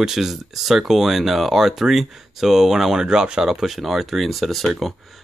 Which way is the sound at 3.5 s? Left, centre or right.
Centre.